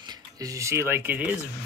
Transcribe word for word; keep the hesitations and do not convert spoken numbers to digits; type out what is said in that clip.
As you see, like it is.